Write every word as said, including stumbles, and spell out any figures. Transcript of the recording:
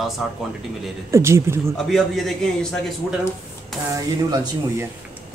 साठ क्वांटिटी में ले रहे थे। जी बिल्कुल। अभी अब ये देखें, इस तरह के सूट है ना, ये न्यू लॉन्चिंग हुई है।